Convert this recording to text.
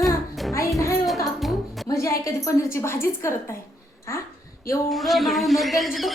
आई नाही हो काकू, म्हणजे आई कधी पनीरची भाजीच करत नाही. हा, एवढं नाही मग तर.